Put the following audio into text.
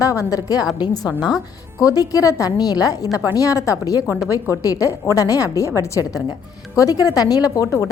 வந்திருக்கு அப்படின்னு சொன்னால் கொதிக்கிற தண்ணியில் இந்த பணியாரத்தை அப்படியே கொண்டு போய் கொட்டிட்டு உடனே அப்படியே வடித்து எடுத்துருங்க. கொதிக்கிற தண்ணியில் போட்டு.